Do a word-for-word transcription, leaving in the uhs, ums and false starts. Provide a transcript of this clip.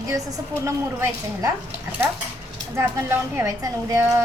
दिवस असं पूर्ण मुरवायचं ह्याला. आता झाकण लावून ठेवायचं आणि उद्या.